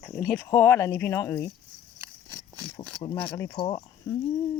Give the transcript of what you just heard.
ขืนเฮ็ดพอแล้วนี่พี่น้องเอ๋ย พูดมาก็เลยพอ